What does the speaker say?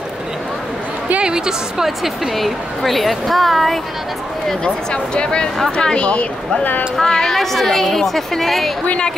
Yay, we just spotted Tiffany. Brilliant. Hi. Hello, this is our driver. Oh, hi. Hello. Hi, nice to meet you, Tiffany. We're now